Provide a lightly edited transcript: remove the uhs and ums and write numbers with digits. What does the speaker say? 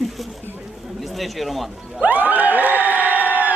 Лісничий Роман.